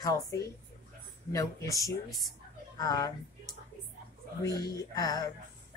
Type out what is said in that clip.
Healthy, no issues. We